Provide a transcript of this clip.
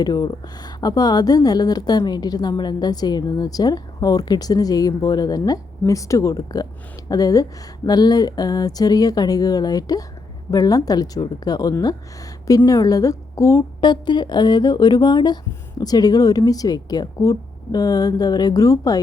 വരുള്ളൂ. അപ്പോൾ അത് നിലനിർത്താൻ വേണ്ടിയിട്ട് നമ്മൾ എന്താ ചെയ്യേണ്ടതെന്ന് വെച്ചാൽ ഓർക്കിഡ്സിന് ചെയ്യും പോലെ തന്നെ മിസ്റ്റ് കൊടുക്കുക. അതായത് നല്ല ചെറിയ കണികകളായിട്ട് വെള്ളം തളിച്ചു കൊടുക്കുക ഒന്ന്. പിന്നെ ഉള്ളത് കൂട്ടത്തിൽ, അതായത് ഒരുപാട് ചെടികൾ ഒരുമിച്ച് വയ്ക്കുക, എന്താ പറയുക, ഗ്രൂപ്പായിട്ട്.